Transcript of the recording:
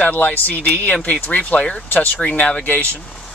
Satellite CD, MP3 player, touchscreen navigation.